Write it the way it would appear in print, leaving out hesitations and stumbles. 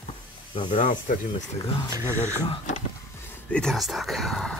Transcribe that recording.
Dobra, odstawimy z tego wiaderka. I teraz tak.